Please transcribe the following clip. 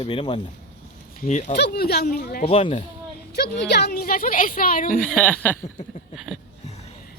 Benim annem. Niye? Çok Müge Anlı izler. Babaanne. Çok Müge Anlı izler. Çok Esra Erol izler.